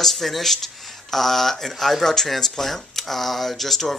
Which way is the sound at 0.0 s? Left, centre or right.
Centre.